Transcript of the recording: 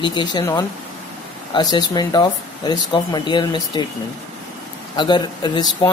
Application on assessment of risk of material misstatement. अगर response.